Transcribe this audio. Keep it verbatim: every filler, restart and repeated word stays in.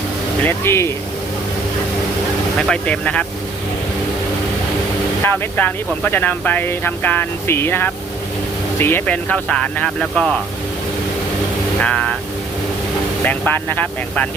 เมล็ดที่ ไม่ค่อยเต็มนะครับ ข้าวเม็ดกลางนี้ผมก็จะนำไปทำการสีนะครับ สีให้เป็นข้าวสารนะครับ แล้วก็ แบ่งปันนะครับ แบ่งปัน